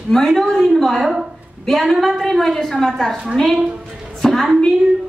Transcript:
महिनौ दिन भयो, बिहान मात्रै मैले समाचार सुने, छानबिन।